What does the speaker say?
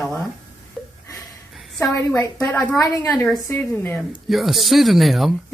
So anyway, but I'm writing under a pseudonym. You're a pseudonym?